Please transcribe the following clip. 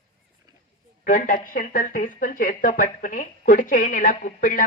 రెండు అక్షింతలు తీసుకుని చేత్తో పట్టుకుని కుడి చేయిని ఇలా గుప్పిళ్ళ.